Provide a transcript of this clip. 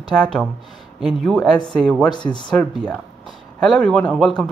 Tatum in USA versus Serbia. Hello everyone and welcome to